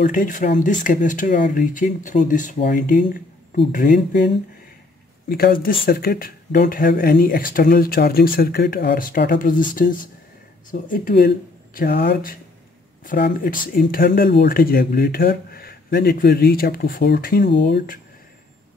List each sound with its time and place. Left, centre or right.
0.0 s speech: left
5.3 s speech: left